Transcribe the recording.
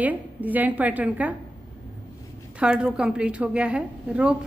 ये design pattern का third row complete हो गया है। रो।